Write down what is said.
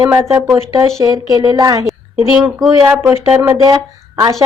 सिनेमाचा poster share केलेला आहे. रिंकू या पोस्टरमध्ये अशा.